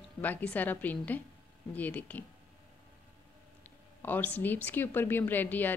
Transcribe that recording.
बाकी सारा प्रिंट है, ये देखें। और स्लीव्स के ऊपर भी एम्ब्रॉयडरी आ